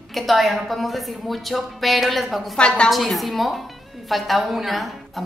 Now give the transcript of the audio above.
Que todavía no podemos decir mucho, pero les va a gustar muchísimo. Falta una.